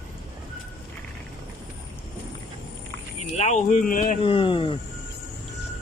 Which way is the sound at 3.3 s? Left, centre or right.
Left.